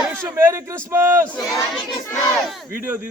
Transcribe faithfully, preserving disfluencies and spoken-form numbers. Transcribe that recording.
Merry Christmas. Video.